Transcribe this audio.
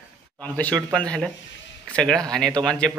आमचं शूट पण झालं सगळं आणि तुम्हाला जे.